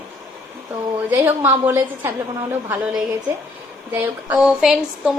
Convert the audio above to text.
তো যাই হোক, মা বলেছে ছ্যাবলাপনা হলেও ভালো লেগেছে। যাই হোক, তো ফ্রেন্ডস।